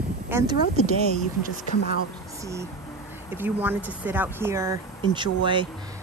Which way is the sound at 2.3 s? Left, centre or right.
Centre.